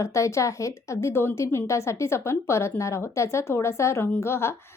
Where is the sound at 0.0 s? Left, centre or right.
Left.